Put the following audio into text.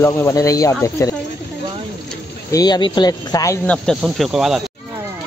Blog में बने रहिए और देखते रहिए। ये अभी प्लेट साइज नपते थुन फिर ओकर बाद।